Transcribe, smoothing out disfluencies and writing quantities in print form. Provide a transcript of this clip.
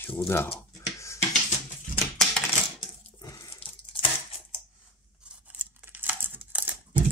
Się udało.